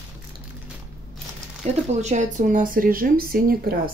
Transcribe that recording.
Это получается у нас режим синий-красный.